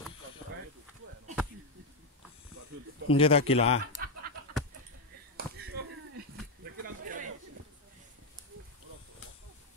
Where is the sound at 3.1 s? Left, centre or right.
Centre.